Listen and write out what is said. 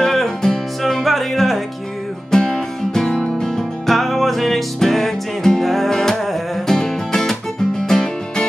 Somebody like you. I wasn't expecting that.